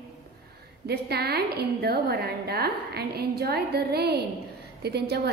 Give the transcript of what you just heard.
They stand in the veranda and enjoy the rain. ते त्यांच्या.